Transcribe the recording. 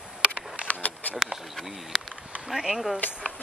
That just is weed. My angles.